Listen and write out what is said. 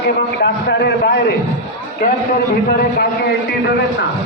এবং ডাক্তারের বাইরে, ক্যাম্পের ভিতরে কাউকে এন্ট্রি দেবেন না।